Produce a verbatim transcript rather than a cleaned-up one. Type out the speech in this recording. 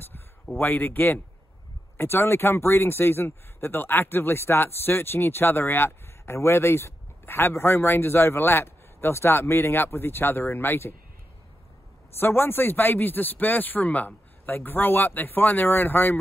Wait again. It's only come breeding season that they'll actively start searching each other out, and where these have home ranges overlap, they'll start meeting up with each other and mating. So once these babies disperse from mum, they grow up, they find their own home